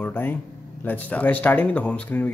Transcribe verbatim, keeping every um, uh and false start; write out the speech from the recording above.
More time, let's start. So guys, starting with the home screen, we